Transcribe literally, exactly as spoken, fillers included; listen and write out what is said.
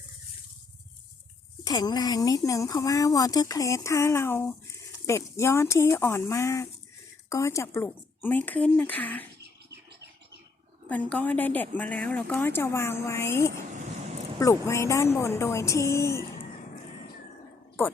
แข็งแรงนิดนึงเพราะว่า watercress ถ้าเราเด็ดยอดที่อ่อนมาก ก็จะปลูกไม่ขึ้นนะคะ มันก็ได้เด็ดมาแล้วเราก็จะวางไว้ ปลูกไว้ด้านบนโดยที่ กด